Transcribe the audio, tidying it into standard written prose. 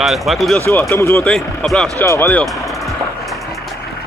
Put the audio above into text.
Vai com Deus, senhor. Tamo junto, hein? Abraço, tchau, valeu.